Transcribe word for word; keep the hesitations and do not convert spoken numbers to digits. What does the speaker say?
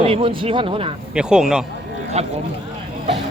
นี่มื่นสี่พันหัวหน้า เมียโค้งเนาะ ครับผม